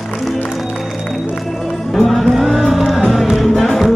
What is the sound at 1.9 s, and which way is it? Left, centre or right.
Vehicle, centre.